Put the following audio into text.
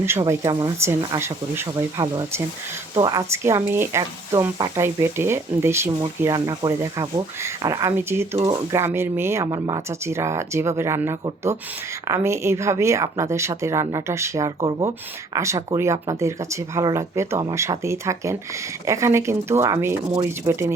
সবাই কেমন আছেন? আশা করি সবাই ভালো আছেন। তো আজকে আমি একদম পাটায় বেটে দেশি মুরগি রান্না করে দেখাবো। আর আমি যেহেতু গ্রামের মেয়ে, আমার মা চাচিরা যেভাবে রান্না করতো আমি এইভাবেই আপনাদের সাথে রান্নাটা শেয়ার করব। আশা করি আপনাদের কাছে ভালো লাগবে। তো আমার সাথেই থাকেন। এখানে কিন্তু আমি মরিচ বেটে।